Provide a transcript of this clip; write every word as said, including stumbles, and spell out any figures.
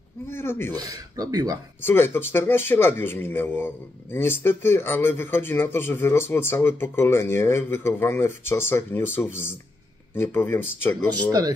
No i robiła. Robiła. Słuchaj, to czternaście lat już minęło. Niestety, ale wychodzi na to, że wyrosło całe pokolenie wychowane w czasach newsów z... nie powiem z czego, bo... No, czterech.